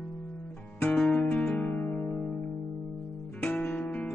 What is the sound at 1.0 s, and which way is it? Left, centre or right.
Music, centre.